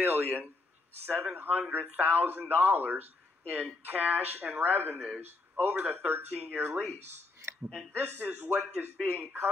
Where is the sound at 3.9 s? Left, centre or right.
Right.